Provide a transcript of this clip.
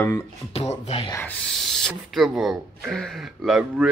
But they are comfortable. Like,